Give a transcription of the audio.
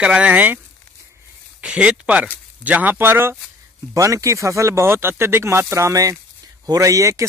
कर आए हैं खेत पर, जहां पर वन की फसल बहुत अत्यधिक मात्रा में हो रही है। किस